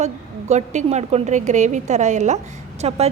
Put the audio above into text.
ಗಟ್ಟಿಗೆ ಮಾಡಿಕೊಂಡ್ರೆ ಗ್ರೇವಿ ಥರ ಎಲ್ಲ ಚಪಾತಿ.